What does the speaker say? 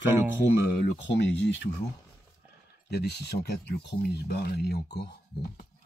Là, le chrome il existe toujours. Il y a des 604, le chrome il se barre, là, il y est encore. Bon.